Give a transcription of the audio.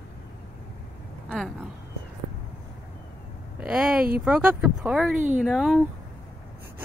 I don't know. Hey, you broke up your party, you know?